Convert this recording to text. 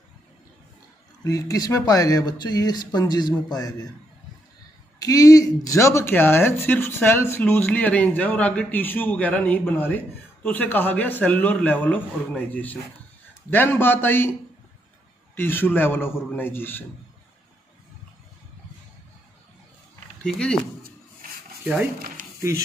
ये किस में पाया गया बच्चों? ये स्पंजेस में पाया गया कि जब क्या है सिर्फ sales loosely arrange है और आगे टिश्यू वगैरह नहीं बना रहे, तो उसे कहा गया cellular level of organisation. Then बात आई tissue level of organisation. ठीक है जी, क्या आई? टिश्यू।